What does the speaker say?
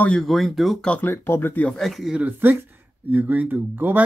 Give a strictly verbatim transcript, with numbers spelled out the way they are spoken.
You're going to calculate probability of x equal to six. You're going to go back.